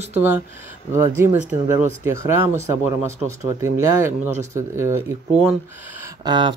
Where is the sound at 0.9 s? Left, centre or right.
Centre.